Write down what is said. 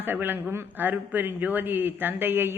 விளங்கும் அருட்பெருஞ்சோதி தந்தையையும்.